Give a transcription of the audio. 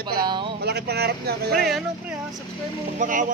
Pala ako. Malaki pangarap niya kaya Pre, ano pre ha? Subscribe mo. Magmakawa.